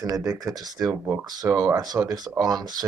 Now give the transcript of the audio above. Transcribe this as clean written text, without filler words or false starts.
Addicted to Steelbooks. So I saw this on